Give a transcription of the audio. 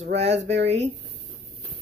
Raspberry.